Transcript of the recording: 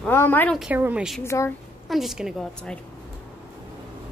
I don't care where my shoes are. I'm just gonna go outside.